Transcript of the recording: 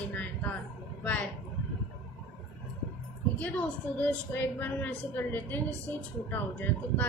देना है तार को, वायर को। ठीक है दोस्तों, तो इसको एक बार हम ऐसे कर लेते हैं जिससे छोटा हो जाए। तो तार।